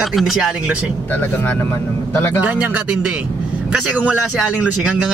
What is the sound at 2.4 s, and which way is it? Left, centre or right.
Speech, right.